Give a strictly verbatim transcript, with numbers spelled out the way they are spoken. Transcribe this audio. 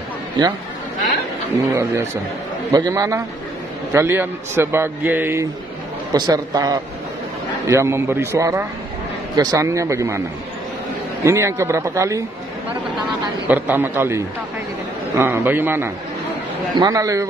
Ya, luar biasa. Bagaimana kalian sebagai peserta yang memberi suara, kesannya bagaimana? Ini yang keberapa kali? Baru pertama kali. Pertama kali. Pertama kali juga. Nah, bagaimana? Mana lebih